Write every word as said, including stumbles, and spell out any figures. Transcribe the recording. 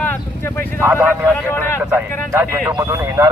तुमचे पैसे आज आम्ही हा झेंडू विकत आहे. या झेंडूमधून येणार.